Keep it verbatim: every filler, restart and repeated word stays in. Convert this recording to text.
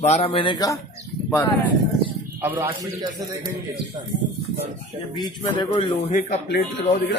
बारह महीने का बारह। अब राशि कैसे देखेंगे? ये बीच में देखो लोहे का प्लेट लगाओ, दिख रहा।